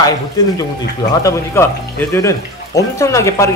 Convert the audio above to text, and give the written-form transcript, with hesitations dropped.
아예 못 되는 경우도 있고요. 하다 보니까 얘들은 엄청나게 빠르게.